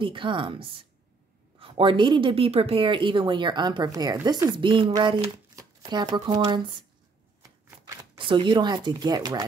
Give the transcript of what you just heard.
Comes. Or needing to be prepared even when you're unprepared. This is being ready, Capricorns, so you don't have to get ready.